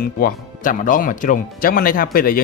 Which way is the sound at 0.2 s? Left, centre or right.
Left.